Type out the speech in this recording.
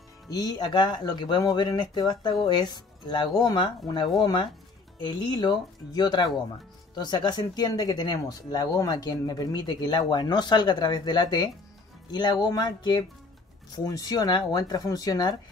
Y acá lo que podemos ver en este vástago es la goma, una goma, el hilo y otra goma. Entonces acá se entiende que tenemos la goma que me permite que el agua no salga a través de la T y la goma que funciona o entra a funcionar.